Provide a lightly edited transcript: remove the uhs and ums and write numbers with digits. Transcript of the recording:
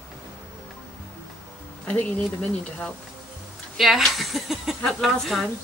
I think you need the minion to help. Yeah. Helped last time.